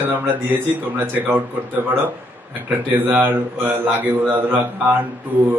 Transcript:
আমরা দিয়েছি, তোমরা চেক আউট করতে পারো। একটা টেজার লাগে উড়াধুরা গান টু।